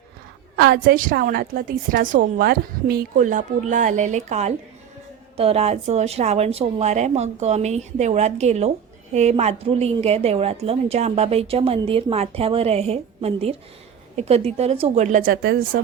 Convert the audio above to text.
आज आहे श्रावणातला तिसरा सोमवार. मी कोल्हापूरला आलेले काल, तर आज श्रावण सोमवार आहे. मग आम्ही देवळात गेलो. हे मातृलिंग आहे देवळातलं, म्हणजे अंबाबाईच्या मंदिर माथ्यावर आहे हे मंदिर. हे कधीतरच उघडलं जातं, जसं.